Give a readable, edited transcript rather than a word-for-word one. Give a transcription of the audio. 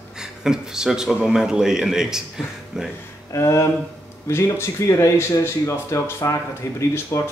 Zulke soort momenten leer je niks. Nee. We zien op het circuit racen, zien we al telkens vaker dat hybride sport.